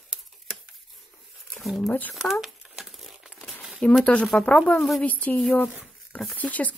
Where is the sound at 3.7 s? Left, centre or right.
Centre.